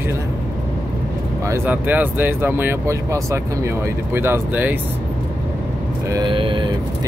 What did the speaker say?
Né? Mas até as 10 da manhã pode passar caminhão aí. Depois das 10 tem.